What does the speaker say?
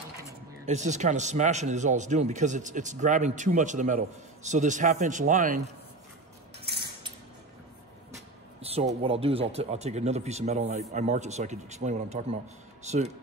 It's just kind of smashing is all it's doing because it's grabbing too much of the metal. So this half-inch line, so what I'll do is I'll take another piece of metal and I marked it so I could explain what I'm talking about. So